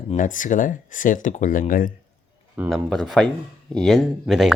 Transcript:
நட்ஸ்களை சேர்த்து கொள்ளுங்கள். நம்பர் 5, எள் விதைகள்.